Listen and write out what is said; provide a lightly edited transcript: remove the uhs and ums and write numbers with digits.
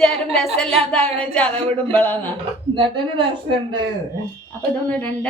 രസമില്ലാത്ത ചതവിടുമ്പോഴാണ്. എന്നിട്ടൊരു രസമുണ്ട്. അപ്പൊ ഇതൊന്നും ഇടണ്ട.